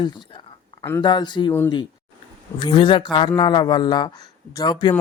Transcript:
అందాల్సి ఉంది. వివిధ కారణాల వల్ల జాప్యం.